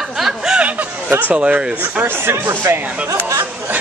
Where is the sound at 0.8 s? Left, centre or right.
Right.